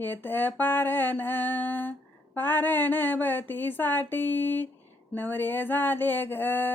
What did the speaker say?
येत पारण पारणबतीसाठी नवरे झाले ग.